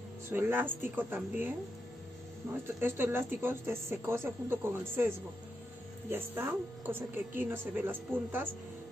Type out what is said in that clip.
Su elástico también, ¿no? Esto elástico usted se cose junto con el sesgo. Ya está, cosa que aquí no se ve las puntas.